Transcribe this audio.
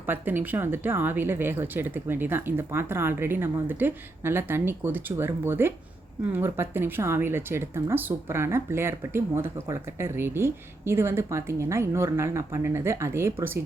10 நிமிஷம் வந்துட்டு ஆவியில் வேக வச்சு எடுத்துக்க வேண்டியதான். இந்த பாத்திரம் ஆல்ரெடி நம்ம வந்துட்டு நல்லா தண்ணி கொதித்து வரும்போது ஒரு 10 நிமிஷம் ஆவியில் வச்சு எடுத்தோம்னா சூப்பரான பிள்ளையார்பட்டி மோதக கொழுக்கட்டை ரெடி. இது வந்து பார்த்திங்கன்னா இன்னொரு நாள் நான் பண்ணினது அதே ப்ரொசீஜர்.